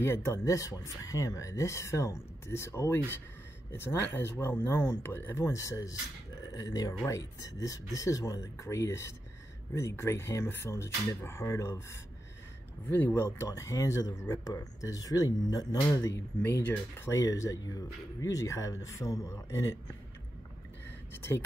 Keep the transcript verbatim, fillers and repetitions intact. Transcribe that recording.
He had done this one for Hammer, and this film, this always, it's not as well known, but everyone says, and they are right, this, this is one of the greatest, really great Hammer films that you never heard of. Really well done. Hands of the Ripper. There's really no, none of the major players that you usually have in the film are in it. To take